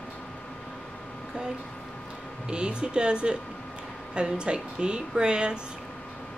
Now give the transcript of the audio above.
Okay, easy does it. Have them take deep breaths.